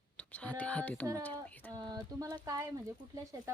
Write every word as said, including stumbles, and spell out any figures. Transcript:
तुमचा हात हात तर अ, येतो माझ्यात सर अ, तुम्हाला काय म्हणजे कुठल्या शेता.